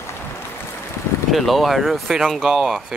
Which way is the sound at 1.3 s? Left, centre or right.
Centre.